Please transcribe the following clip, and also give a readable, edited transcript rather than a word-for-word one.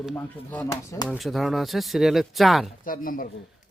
মাংস ধরানো আছে। মাংস ধরানো আছে, সিরিয়ালের 4। 4 নম্বর গরু।